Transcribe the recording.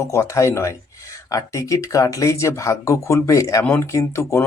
কথাই নয়। আর টিকিট কাটলেই যে ভাগ্য খুলবে এমন কিন্তু কোনো।